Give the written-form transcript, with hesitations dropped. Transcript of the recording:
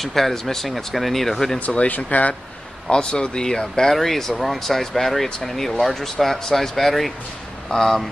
Pad is missing. It's going to need a hood insulation pad. Also, the battery is the wrong size battery. It's going to need a larger size battery.